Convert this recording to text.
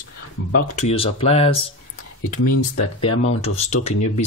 back to your suppliers, it means that the amount of stock in your business.